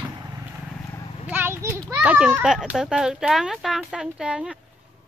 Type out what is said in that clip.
Có chừng từ từ trơn á con, sân trơn á.